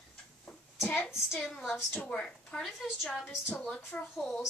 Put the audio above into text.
Ted Stinn loves to work. Part of his job is to look for holes